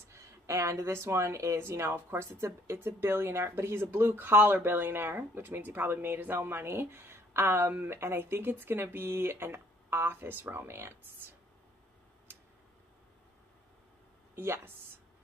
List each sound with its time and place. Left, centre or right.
0.1 s speech: right
14.3 s speech: right